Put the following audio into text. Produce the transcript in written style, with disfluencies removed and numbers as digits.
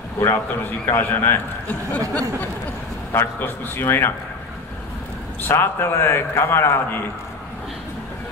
Kurátor říká, že ne. Tak to zkusíme jinak. Přátelé, kamarádi.